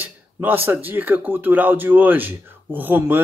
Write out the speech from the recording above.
Nossa dica cultural de hoje, o romance.